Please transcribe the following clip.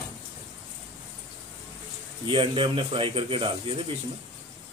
ये अंडे हमने फ्राई करके डाल दिए थे बीच में।